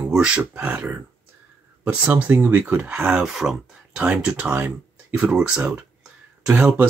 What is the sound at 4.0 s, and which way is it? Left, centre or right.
Speech, centre.